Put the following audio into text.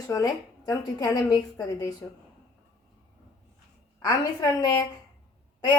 અને ચમચીથી આને મિક્સ કરી દઈશું. આ મિશ્રણને તૈયાર.